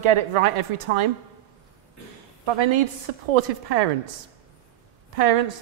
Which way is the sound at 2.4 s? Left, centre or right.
Right.